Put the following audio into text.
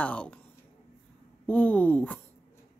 Ooh.